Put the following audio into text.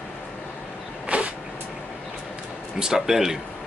Mr. Pele.